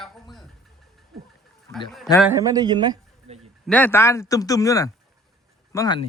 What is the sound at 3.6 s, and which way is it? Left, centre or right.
Speech, centre.